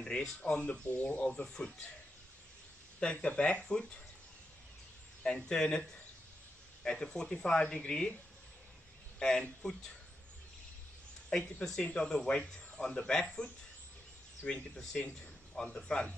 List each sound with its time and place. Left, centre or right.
0.0 s speech: centre
1.3 s a man's voice: centre
3.0 s speech: centre
5.2 s a man's voice: centre
9.2 s a man's voice: centre
11.6 s a man's voice: centre
14.8 s a man's voice: centre